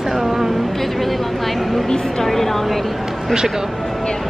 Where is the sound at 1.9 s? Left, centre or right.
Centre.